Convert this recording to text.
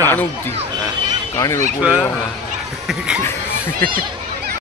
কান অব্দি, কানের ওপরে।